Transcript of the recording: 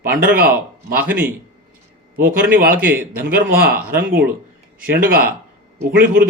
पांढरगाव, माखणी, पोखर्णी वाळके, धनगरमोहा, हरंगुळ, शेंडगा, उखळी Khurd.